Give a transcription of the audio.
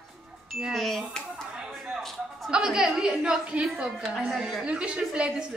Yeah. Yes. Oh my god, we know K-pop, guys. I know. We should play this.